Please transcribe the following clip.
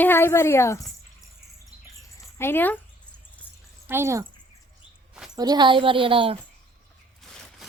Hi പറയോ? അതിനോ അതിനോ ഒരു ഹായ് പറയടാ.